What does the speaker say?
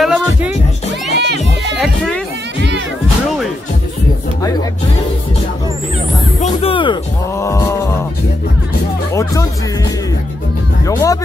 Celebrity? Actress? Really? Are you actress? 형들! 와, 어쩐지 영화.